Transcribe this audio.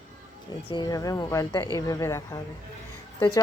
এই যে এইভাবে মোবাইলটা এইভাবে রাখা হবে। তো।